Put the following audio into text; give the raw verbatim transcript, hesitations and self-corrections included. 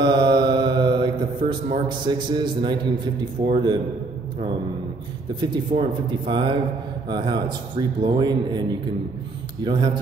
Uh, like the first Mark sixes, the nineteen fifty-four to um, the fifty-four and fifty-five, uh, how it's free blowing and you can, you don't have to.